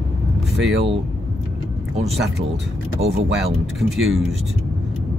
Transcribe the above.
Feel unsettled, overwhelmed, confused.